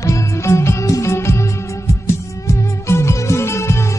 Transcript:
(no speech)